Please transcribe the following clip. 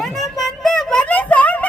ಮಂದಿ ಬರ್ಲಿ ಸೌಂಡ್.